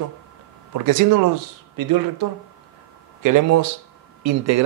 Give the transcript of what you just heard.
Porque así nos los pidió el rector. Queremos integrar.